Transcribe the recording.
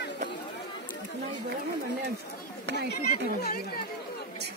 इतना ही बड़ा है, मैंने इतना इसी को रख दिया।